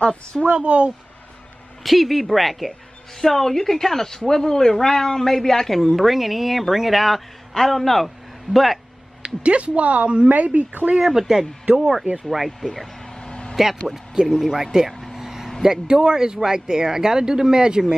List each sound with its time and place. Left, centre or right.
0.0 s a woman's voice: left
0.6 s speech: right
1.8 s speech: centre
5.8 s speech: centre
9.2 s speech: right
11.1 s speech: centre
13.1 s a sound: left
13.6 s speech: centre
15.1 s vehicle: centre
15.6 s speech: centre